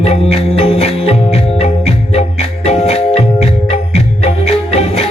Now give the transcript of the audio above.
(no speech)